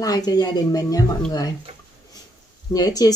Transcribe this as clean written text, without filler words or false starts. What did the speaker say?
Like cho gia đình mình nha mọi người. Nhớ chia.